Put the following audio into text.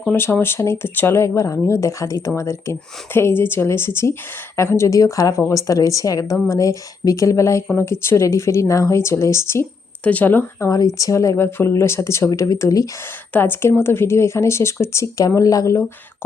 কোনো সমস্যা নেই। তো চলো একবার আমিও দেখা দিই তোমাদেরকে। তো এই যে চলে এসেছি, এখন যদিও খারাপ অবস্থা রয়েছে একদম, মানে বিকেলবেলায় কোনো কিছু রেডি ফেডি না হয়ে চলে এসেছি। তো চলো, আমার ইচ্ছে হলো একবার ফুলগুলোর সাথে ছবি টবি তুলি। তো আজকের মতো ভিডিও এখানে শেষ করছি। কেমন লাগলো?